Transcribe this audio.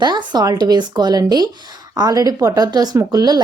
Salt వేసుకోవాలండి. Already potatoes ముక్కల్లో.